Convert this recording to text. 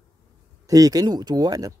Thì cái nụ chúa nó